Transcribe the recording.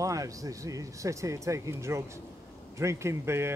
Lives. You sit here taking drugs, drinking beer.